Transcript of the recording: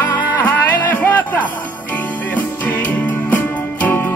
Aí levanta! Investi.